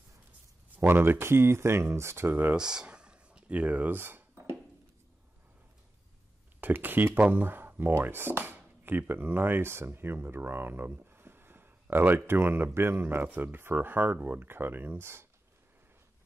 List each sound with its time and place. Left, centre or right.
0.7 s speech: right
2.5 s a sound: centre; by 4.6 s right
6.6 s speech: right